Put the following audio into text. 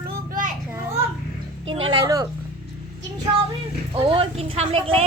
ลูกด้วย จ้า กินอะไรลูก กินโชว์พี่ โอ้กินคำเล็กๆ